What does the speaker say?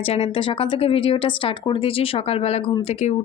জানেন তো সকাল থেকে ভিডিওটা স্টার্ট করে দিয়েছি। সকালবেলা ঘুম থেকে।